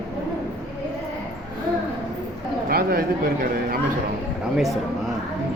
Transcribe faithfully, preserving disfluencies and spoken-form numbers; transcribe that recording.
ராஜா இது போயிருக்காரு ராமேஸ்வரம். ராமேஸ்வரமா?